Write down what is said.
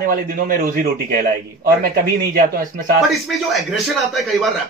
वाले दिनों में रोजी रोटी कहलाएगी और मैं कभी नहीं चाहता हूँ इसमें साथ। बट इसमें जो एग्रेशन आता है कई बार।